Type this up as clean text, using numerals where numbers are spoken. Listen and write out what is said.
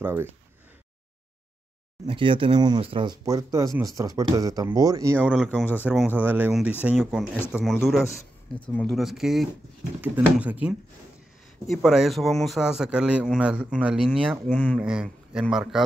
Otra vez. Aquí ya tenemos nuestras puertas de tambor, y ahora lo que vamos a hacer, vamos a darle un diseño con estas molduras que tenemos aquí. Y para eso vamos a sacarle una línea, un enmarcado.